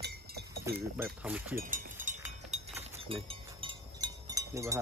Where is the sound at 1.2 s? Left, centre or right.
Centre.